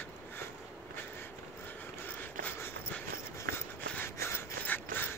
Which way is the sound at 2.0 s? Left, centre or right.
Left.